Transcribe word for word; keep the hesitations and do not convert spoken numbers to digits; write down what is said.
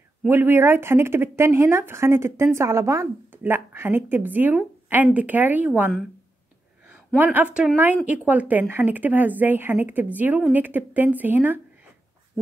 Will we write؟ هنكتب ال ten هنا في خانة ال tens على بعض؟ لا، هنكتب zero and carry one. one after nine equal ten. هنكتبها إزاي؟ هنكتب zero ونكتب tens هنا.